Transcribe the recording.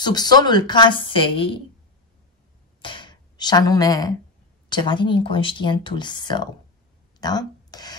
Subsolul casei, și anume ceva din inconștientul său. Da?